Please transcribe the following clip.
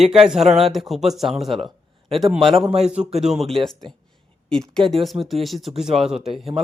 जे काय झालं ना ते खूपच चांगलं झालं, नाही तर मला पण माझी चूक कधी उमगली असते. इतक्या दिवस मी तुझ्याशी चुकीच वागत होते हे मला.